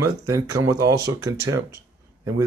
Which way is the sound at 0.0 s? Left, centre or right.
Centre.